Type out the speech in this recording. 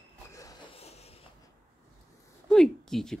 Ой, кітик.